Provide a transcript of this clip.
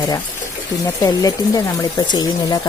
പിന്നെ പെല്ലറ്റിന്റെ നമ്മളിപ്പോൾ ചെയ്യുന്നില്ല.